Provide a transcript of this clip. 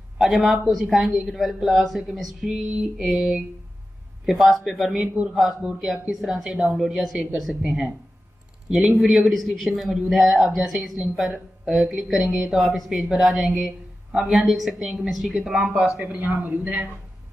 आज हम आपको सिखाएंगे कि 12th class chemistry के पास पेपर मीरपुर खास बोर्ड के आप किस तरह से डाउनलोड या सेव कर सकते हैं। ये लिंक वीडियो के डिस्क्रिप्शन में मौजूद है। आप जैसे इस लिंक पर क्लिक करेंगे तो आप इस पेज पर आ जाएंगे। आप यहाँ देख सकते हैं केमिस्ट्री के तमाम पास पेपर यहाँ मौजूद हैं।